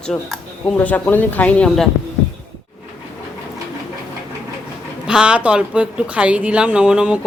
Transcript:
কুমড়ো শাক কোনোদিন খাইনি আমরা। ভাত অল্প একটু খাইয়ে দিলাম নমো নমো।